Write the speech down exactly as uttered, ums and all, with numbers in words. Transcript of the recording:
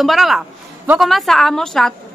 Então bora lá. Vou começar a mostrar.